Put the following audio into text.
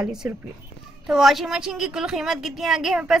रुपये। तो washing machine की कुल कीमत कितनी आ गई हमारे पास?